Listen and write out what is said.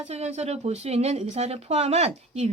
소견서를 볼 수 있는 의사를 포함한 이